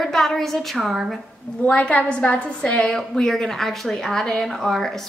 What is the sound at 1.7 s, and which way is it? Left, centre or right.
A woman's voice, left.